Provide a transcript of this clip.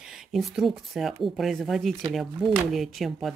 Инструкция у производителя более чем